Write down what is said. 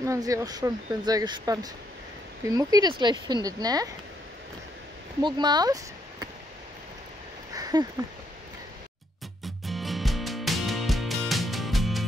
Man sie auch schon. Bin sehr gespannt, wie Mucki das gleich findet, ne? Muckmaus?